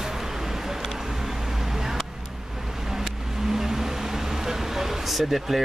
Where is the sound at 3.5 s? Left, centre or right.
Centre.